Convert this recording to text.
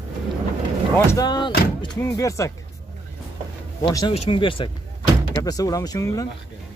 Boshdan 3000 bersak. Boshdan 3000 bersak. Gaplashsa bo'ladimi 3000 bilan?